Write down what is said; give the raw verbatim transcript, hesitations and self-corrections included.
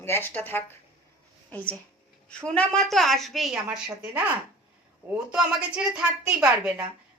গ্যাসটা থাক। এই যে সোনামা তো আসবেই আমার সাথে না, ও তো আমাকে ছেড়ে থাকতেই পারবে না।